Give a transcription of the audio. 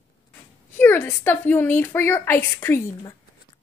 Here are the stuff you'll need for your ice cream.